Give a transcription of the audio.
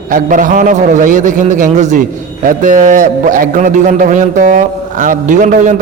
একবার হঅনর ফরে যাইয়ে দে কিন্তু কেন গইজ্জি, এতে 1 ঘন্টা 2 ঘন্টা ফইয্যন্ত, আর 2 ঘন্টা ফইয্যন্ত।